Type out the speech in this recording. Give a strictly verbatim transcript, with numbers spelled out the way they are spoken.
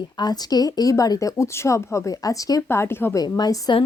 আজকে এই বাড়িতে উৎসব হবে, আজকে পার্টি হবে। মাই সান।